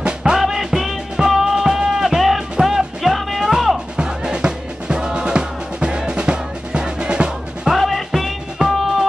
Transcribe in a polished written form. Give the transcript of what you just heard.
安倍晋三は原発やめろ。安倍晋三。